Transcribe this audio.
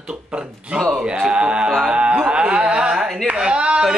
Untuk pergi Oh, ya. Cukup lagu ya. Ini udah.